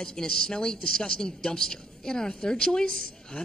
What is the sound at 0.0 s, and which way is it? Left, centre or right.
Speech, left.